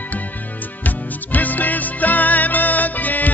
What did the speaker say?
It's Christmas time again.